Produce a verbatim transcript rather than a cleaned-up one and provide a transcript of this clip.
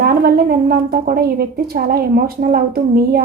దానివల్లే నిన్నంతా కూడా ఈ వ్యక్తి చాలా ఎమోషనల్ అవుతూ మీ.